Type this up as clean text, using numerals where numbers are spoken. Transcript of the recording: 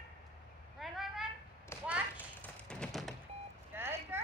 Run, run, run. Watch. Good girl.